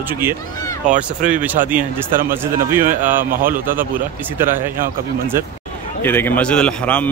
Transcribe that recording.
हो चुकी है और सफ़रे भी बिछा दिए हैं। जिस तरह मस्जिद नबी में माहौल होता था पूरा, इसी तरह है यहाँ का भी मंज़र। ये देखें मस्जिद अल हराम।